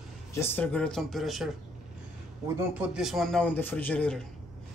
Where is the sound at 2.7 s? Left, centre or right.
Centre.